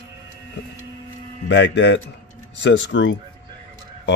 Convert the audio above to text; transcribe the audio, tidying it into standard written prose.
Back that set screw.